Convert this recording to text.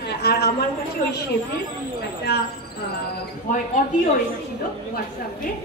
আর আমার কাছে ওই শেফের একটা অডিও এসেছিল হোয়াটসঅ্যাপে।